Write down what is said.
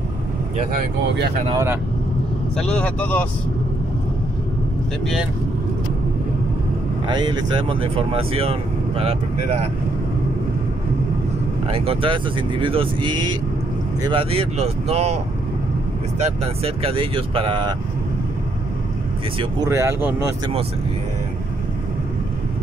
Ya saben cómo viajan ahora. Saludos a todos. Estén bien. Ahí les traemos la información para aprender a encontrar a estos individuos y evadirlos, no estar tan cerca de ellos para que si ocurre algo no estemos.